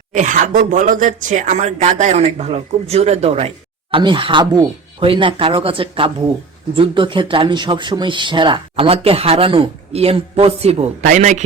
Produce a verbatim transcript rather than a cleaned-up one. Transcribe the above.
এই হাবুর বলদের চেয়ে আমার গাদায় অনেক ভালো, খুব জোরে দৌড়ায়। আমি হাবু হই না কারো কাছে কাবু, যুদ্ধক্ষেত্রে আমি সবসময় সেরা, আমাকে হারানো ইম্পসিবল। তাই নাকি?